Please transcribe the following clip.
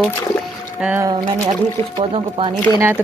मैंने अभी कुछ पौधों को पानी देना है, तो।